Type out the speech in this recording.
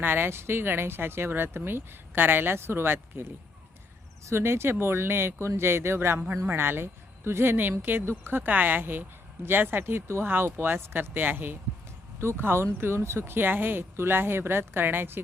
श्री गणेशाचे व्रत मी करायला सुरुवात केली. सुनेचे बोलणे ऐकून जयदेव ब्राह्मण म्हणाले, तुझे नेमके दुःख काय आहे ज्यासाठी तू हा उपवास करते आहे? तू खाऊन पिऊन सुखी आहे. तुला हे व्रत करण्याची